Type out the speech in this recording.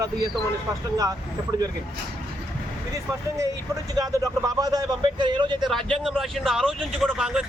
రద్దు చేస్తామని స్పష్టంగా చెప్పడం జరిగింది. ఇది స్పష్టంగా ఇప్పటి నుంచి కాదు, డాక్టర్ బాబాసాహెబ్ అంబేద్కర్ ఏ రోజైతే రాజ్యాంగం రాసిండో ఆ రోజు నుంచి కూడా కాంగ్రెస్.